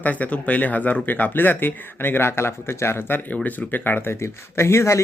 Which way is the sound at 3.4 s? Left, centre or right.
Left.